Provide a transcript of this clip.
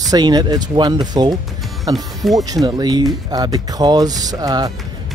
Seen it, it's wonderful. Unfortunately, because